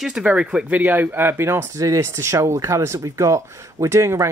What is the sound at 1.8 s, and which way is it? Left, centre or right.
Speech, right.